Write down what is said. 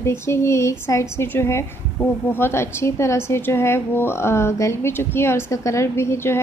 देखिए ये एक साइड से जो है वो बहुत अच्छी तरह से जो है वो गल भी चुकी है और इसका कलर भी जो है।